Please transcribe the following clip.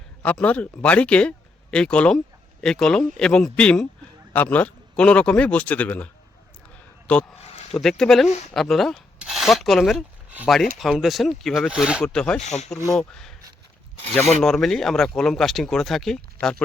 আপনার বাড়িকে এই কলম এবং বিম আপনার কোনো রকমই বসতে দেবে না। তো দেখতে পেলেন আপনারা শর্ট কলমের বাড়ির ফাউন্ডেশন কিভাবে তৈরি করতে হয়। সম্পূর্ণ যেমন নর্মালি আমরা কলম কাস্টিং করে থাকি, তারপর।